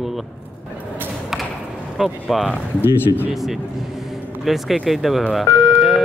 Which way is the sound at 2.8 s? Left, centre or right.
Left.